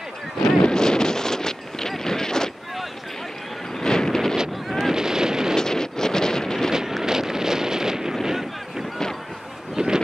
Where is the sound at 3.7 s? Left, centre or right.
Centre.